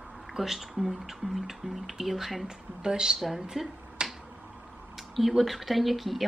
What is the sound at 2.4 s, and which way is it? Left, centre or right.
Speech, centre.